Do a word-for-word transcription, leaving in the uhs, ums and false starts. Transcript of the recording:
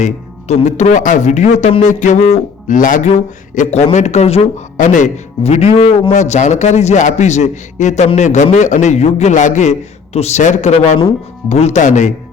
તો મિત્રો, આ વિડીયો તમને કેવો લાગ્યો એ કોમેન્ટ કરજો અને વિડીયોમાં જાણકારી જે આપી છે એ તમને ગમે અને યોગ્ય લાગે તો શેર કરવાનું ભૂલતા નહીં.